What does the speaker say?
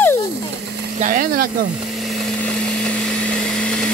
Ya viene la.